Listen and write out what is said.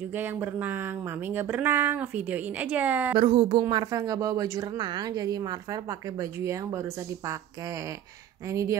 Juga yang berenang, Mami nggak berenang, videoin aja. Berhubung Marvel nggak bawa baju renang, jadi Marvel pakai baju yang barusan dipakai. Nah, ini dia.